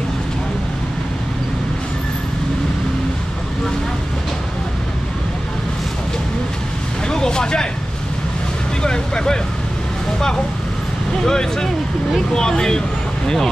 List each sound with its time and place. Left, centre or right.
7.1 s vehicle: centre
8.8 s vehicle: centre
11.2 s vehicle: centre
12.4 s a sound: centre